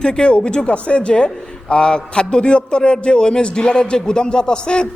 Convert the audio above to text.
থেকে অভিযোগ আছে যে খাদ্য অধিদপ্তরের যে ওএমএস ডিলারের যে গুদামজাত আছে।